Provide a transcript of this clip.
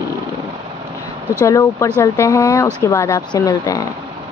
तो चलो ऊपर चलते हैं, उसके बाद आपसे मिलते हैं।